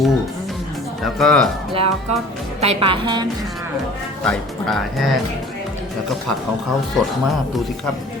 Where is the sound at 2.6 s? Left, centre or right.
Right.